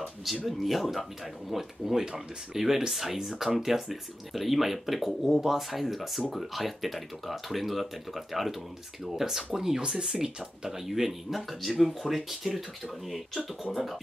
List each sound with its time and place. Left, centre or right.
0.0 s speech: centre
9.2 s speech: centre
9.8 s speech: right
10.7 s speech: centre
13.7 s speech: centre